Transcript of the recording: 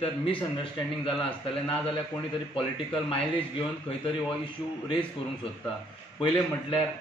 तर मिसअंडरस्टँडींग जालां आसतलें, ना जाल्यार कोणी तरी पॉलिटिकल मायलेज घेवन खंय तरी हो इश्यू रेज करूंक सोदता. पयलें म्हटल्यार.